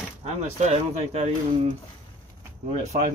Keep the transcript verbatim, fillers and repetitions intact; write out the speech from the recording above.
I'm gonna say, I don't think that even, we're at five.